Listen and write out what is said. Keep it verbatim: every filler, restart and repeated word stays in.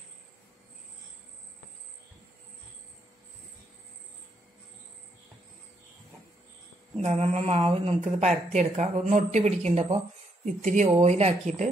എന്താ നമ്മളെ മാവ് നമുക്കിത് പരത്തിയെടുക്കാം. അതൊന്ന് ഒട്ടി പിടിക്കുന്നുണ്ട്. അപ്പോൾ ഇത്തിരി ഓയിലാക്കിയിട്ട്.